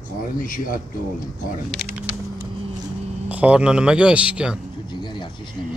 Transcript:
Qorin ishiyapti o'g'lim, qorin. Qorni nimaga shishgan? Shu jigar yaxshi ishlamayapti.